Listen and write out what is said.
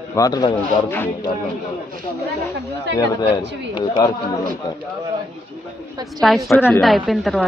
Water తాగాలి, car వస్తుంది, కార్లో ఉంటుంది. తయారు అది కారు వస్తుంది మన car. Spice tour అంతా అయిపోయిన తర్వాత.